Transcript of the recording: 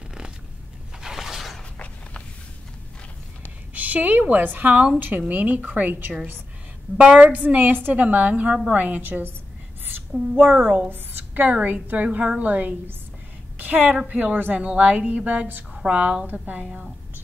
She was home to many creatures. Birds nested among her branches. Squirrels scurried through her leaves. Caterpillars and ladybugs crawled about.